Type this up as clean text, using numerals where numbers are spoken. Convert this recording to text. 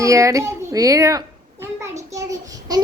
വീഴും. ഞാൻ പഠിക്കാതെ.